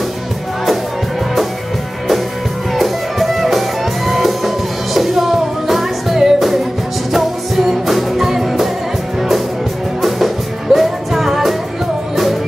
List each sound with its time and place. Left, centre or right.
2.7 s music: centre
10.0 s music: centre